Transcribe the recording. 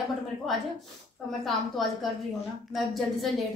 But मेरे को आज, तो मैं काम तो आज कर रही हूँ ना, मैं जल्दी से लेट।